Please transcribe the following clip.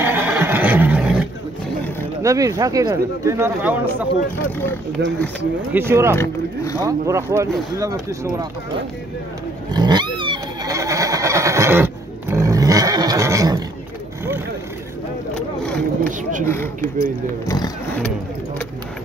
نبيل شحال كاين هنا؟ كاين 4.5 أخويا. كاين شي وراق؟ وراق والو؟ لا ما كاينش أوراق أخويا. التليفون كيباين دابا.